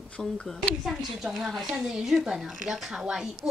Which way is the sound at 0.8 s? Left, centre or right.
Centre.